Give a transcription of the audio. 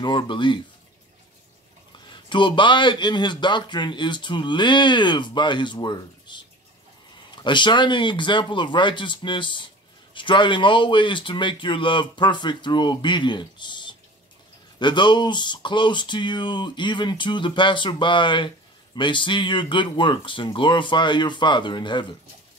Nor belief. To abide in his doctrine is to live by his words. A shining example of righteousness, striving always to make your love perfect through obedience, that those close to you, even to the passerby, may see your good works and glorify your Father in heaven.